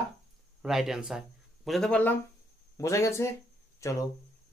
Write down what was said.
Right answer. বোঝাতে পারলাম? বোঝা গেছে? চলো।